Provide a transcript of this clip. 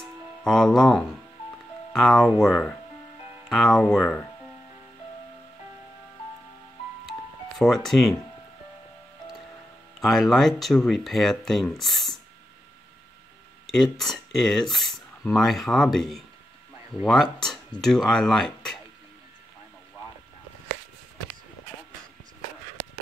Or long. Hour, hour. 14. I like to repair things. It is my hobby. What do I like?